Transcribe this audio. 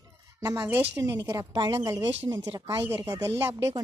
நம்ம வேஸ்ட்டுன்னு நினைக்கிற பழங்கள், வேஸ்ட்டுன்னு நினைக்கிற காய்கறிகள் அதெல்லாம் அப்படியே கொண்டு.